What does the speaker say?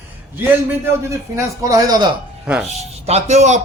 রিয়েলমিতেও যদি ফিনান্স করা হয় দাদা, তাতেও।